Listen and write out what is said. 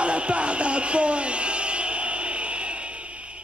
About that boy.